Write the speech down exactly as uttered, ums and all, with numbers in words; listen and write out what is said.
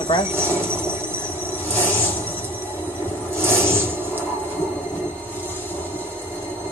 Bruh.